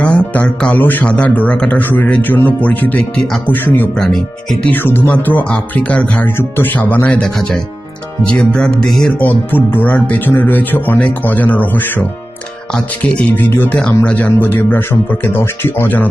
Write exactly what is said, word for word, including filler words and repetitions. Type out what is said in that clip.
তার কালো সাদা ডোরাকাটা শরীরের জন্য পরিচিত একটি আকর্ষণীয় প্রাণী। এটি শুধুমাত্র আফ্রিকার ঘাসযুক্ত সাভানায় দেখা যায়। জেব্রার দেহের অদ্ভুত ডোরার পেছনে রয়েছে অনেক অজানা রহস্য। আজকে এই ভিডিওতে আমরা জানব জেব্রা সম্পর্কে দশটি অজানা।